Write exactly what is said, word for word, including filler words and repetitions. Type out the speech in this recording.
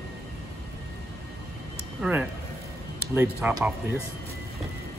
All right, leave the top off this.